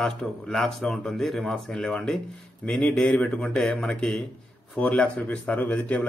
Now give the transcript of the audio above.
Cost ల్యాక్స్లో ఉంటుంది, remarks ఏం లేవండి. మినీ డైరీ పెట్టుకుంటే మనకి 4 lakhs రూపీస్తారు. వెజిటేబుల్.